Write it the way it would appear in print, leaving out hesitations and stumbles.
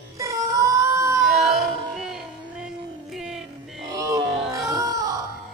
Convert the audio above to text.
Gawe nang gede.